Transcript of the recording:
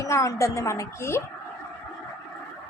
ఉంటుంది మనకి.